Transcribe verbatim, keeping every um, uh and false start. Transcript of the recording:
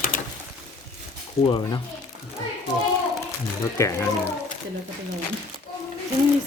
คั่วเนาะ อืมก็แกะนะเนี่ย เสร็จแล้วก็ไปนอน ฉันมี